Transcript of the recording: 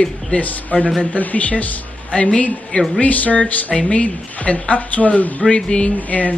These ornamental fishes. I made a research, I made an actual breeding, and